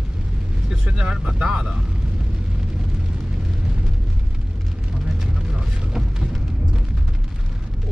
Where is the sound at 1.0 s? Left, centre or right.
Right.